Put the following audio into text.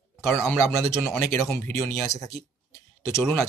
কারণ আমরা আপনাদের জন্য অনেক এরকম ভিডিও নিয়ে এসে থাকি। তো চলুন আজ।